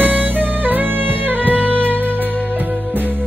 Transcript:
(no speech)